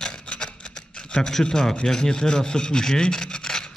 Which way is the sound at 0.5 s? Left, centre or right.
Left.